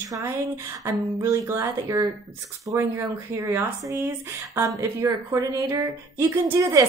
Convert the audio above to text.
Trying. I'm really glad that you're exploring your own curiosities. If you're a coordinator, you can do this.